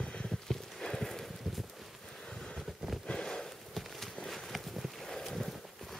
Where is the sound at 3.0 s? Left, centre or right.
Centre.